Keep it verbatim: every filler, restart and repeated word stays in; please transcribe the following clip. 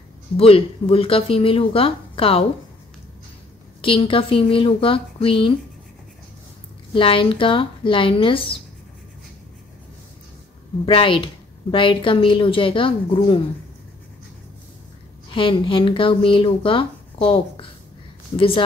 Bull, bull का female होगा cow, king का फीमेल होगा क्वीन, लायन का lioness, bride, bride का मेल हो जाएगा ग्रूम, हेन, हेन का मेल होगा कॉक, विजार्ड।